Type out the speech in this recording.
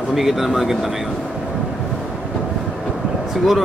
Kumikita ng mga ganda ngayon. Siguro.